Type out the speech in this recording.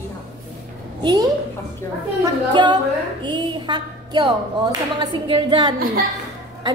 I? 학경. Ihakyong. O, sa mga single dyan.